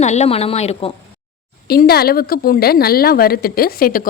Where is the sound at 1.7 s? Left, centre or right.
Left.